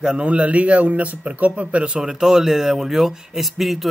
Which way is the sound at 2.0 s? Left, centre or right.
Centre.